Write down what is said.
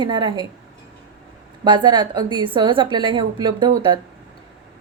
घेणार आहे. बाजारात अगदी सहज आपल्याला हे उपलब्ध होतात.